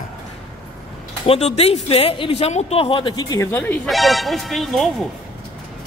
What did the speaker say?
Quando eu dei fé, ele já montou a roda aqui, guerreiros. Olha aí, já colocou um espelho novo.